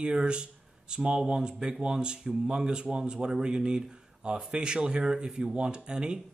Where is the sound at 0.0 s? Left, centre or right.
Right.